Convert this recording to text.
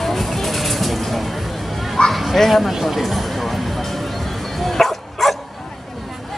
เอ๊ะถ้ามันตัวเด่นตัวนี้ปะ